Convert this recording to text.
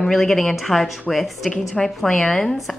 I'm really getting in touch with sticking to my plans.